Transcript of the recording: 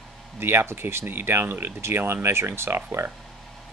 the application that you downloaded, the GLM measuring software.